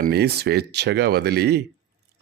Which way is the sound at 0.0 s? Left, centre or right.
Right.